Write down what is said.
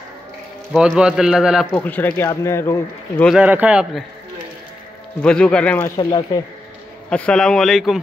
बहुत बहुत अल्लाह ताला आपको खुश रखे। आपने रोज़ा रखा है, आपने वज़ू कर रहे हैं माशाअल्लाह से। अस्सलाम वालेकुम।